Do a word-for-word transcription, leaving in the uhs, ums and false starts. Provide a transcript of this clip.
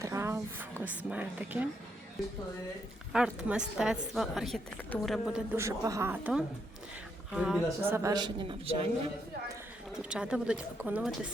Трав, косметики. Арт-мистецтва, архітектури буде дуже багато. А по завершенні навчання дівчата будуть виконувати.